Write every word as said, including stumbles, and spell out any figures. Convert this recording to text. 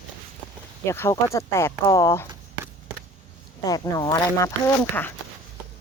เดี๋ยวเขาก็จะแตกกอ แตกหน่ออะไรมาเพิ่มค่ะ